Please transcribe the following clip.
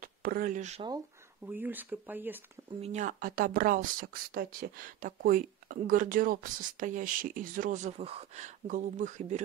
Пролежал. В июльской поездке у меня отобрался, кстати, такой гардероб, состоящий из розовых, голубых и бирюзовых.